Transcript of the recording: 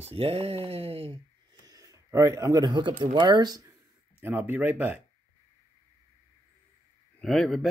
Yay! All right, I'm going to hook up the wires, and I'll be right back. All right, we're back.